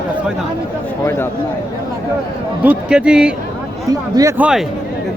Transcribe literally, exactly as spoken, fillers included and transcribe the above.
ছয় দাঁত। দুধ কেজি দুই এক হয়?